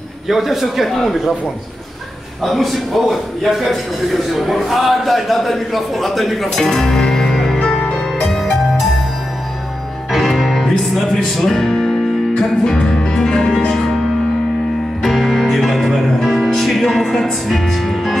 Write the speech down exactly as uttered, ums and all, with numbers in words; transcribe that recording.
Я у тебя все-таки отниму микрофон. Одну секунду, Володь, я качество привез. А, дай, да, дай микрофон, отдай микрофон. Весна пришла, как будто понарошку, и во дворах черемуха цветет.